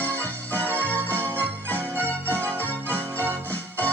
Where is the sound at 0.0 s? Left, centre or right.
Left.